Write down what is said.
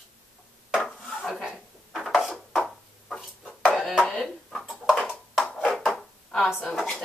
Okay. Good. Awesome.